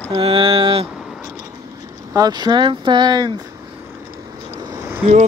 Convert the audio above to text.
I'll try and find your.